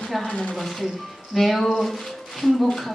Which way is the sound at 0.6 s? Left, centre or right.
Centre.